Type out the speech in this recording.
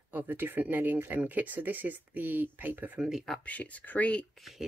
Of the different Nellie and Clem kits. So this is the paper from the Up Schitt's Creek.